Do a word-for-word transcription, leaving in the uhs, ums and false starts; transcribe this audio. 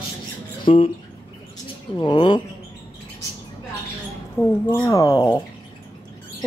Mm. Mm. Oh, wow.